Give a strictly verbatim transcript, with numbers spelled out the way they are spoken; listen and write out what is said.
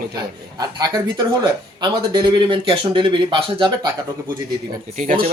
হ্যাঁ। আর ঢাকার ভিতরে হলে আমাদের delivery man cash on delivery, বাসায় যাবে, টাকাটাকে বুঝিয়ে দিয়ে দিবেন। ওকে, ঠিক আছে।